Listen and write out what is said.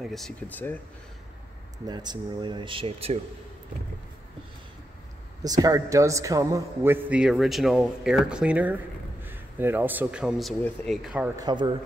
I guess you could say. And that's in really nice shape too. This car does come with the original air cleaner, and it also comes with a car cover.